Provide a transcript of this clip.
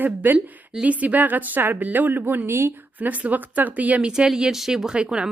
تهبل لصباغه الشعر باللون البني، في نفس الوقت تغطيه مثاليه للشيب واخا يكون.